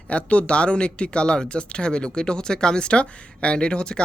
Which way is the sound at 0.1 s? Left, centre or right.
Left.